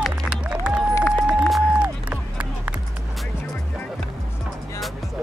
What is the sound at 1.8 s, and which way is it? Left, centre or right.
Run, centre.